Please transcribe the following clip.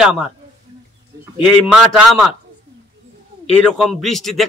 আমার, এই মাটা আমার, এইরকম বৃষ্টি।